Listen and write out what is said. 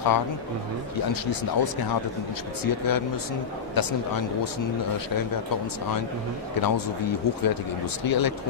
Tragen, die anschließend ausgehärtet und inspiziert werden müssen. Das nimmt einen großen Stellenwert bei uns ein, genauso wie hochwertige Industrieelektronik.